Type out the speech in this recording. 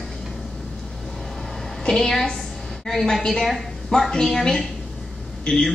Can you hear us? You might be there. Mark, can you hear me? Can you hear